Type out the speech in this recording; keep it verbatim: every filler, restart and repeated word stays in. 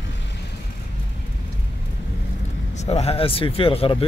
صراحة اسفي فيه الغربي.